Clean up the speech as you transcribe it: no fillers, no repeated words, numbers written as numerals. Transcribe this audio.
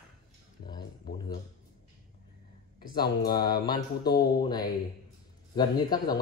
Đấy, bốn hướng. Cái dòng Manfrotto này gần như các dòng.